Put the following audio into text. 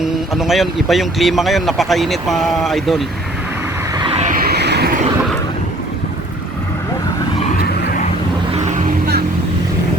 Ano ngayon, iba yung klima ngayon, napakainit mga idol.